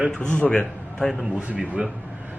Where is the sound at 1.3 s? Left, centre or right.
Right.